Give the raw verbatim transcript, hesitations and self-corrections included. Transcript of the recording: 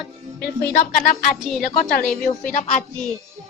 เป็น Freedom Gundam RG แล้วก็จะรีวิว Freedom RG.